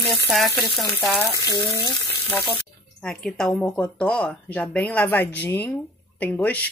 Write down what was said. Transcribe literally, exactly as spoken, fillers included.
Começar a acrescentar o mocotó. Aqui tá o mocotó, já bem lavadinho, tem dois.